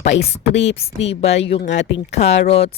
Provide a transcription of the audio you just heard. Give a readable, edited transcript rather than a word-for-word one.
Pa-strips, diba, yung ating carrots.